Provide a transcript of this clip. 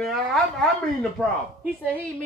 I mean the problem. He said he.